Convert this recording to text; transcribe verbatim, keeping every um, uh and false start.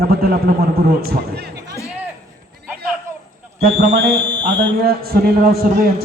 त्याबद्दल आपलं मनपूर्वक स्वागत. त्याचप्रमाणे आदरणीय सुनीलराव सुर्वे यांचं.